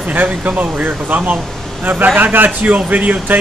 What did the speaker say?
And have him come over here because I'm on. Matter of fact, I got you on videotape.